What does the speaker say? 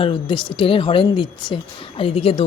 উদ্দেশ্যে ট্রেনের হরেন দিচ্ছে। আর এদিকে।